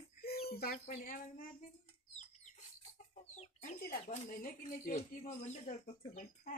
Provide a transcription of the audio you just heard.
बाघ पनि आमाले मार्दैन। आन्टीलाई भन्दैन किनकि आन्टी मभन्दा डरपोक छ भने।